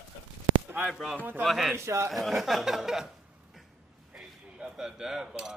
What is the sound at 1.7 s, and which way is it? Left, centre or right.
Speech, right.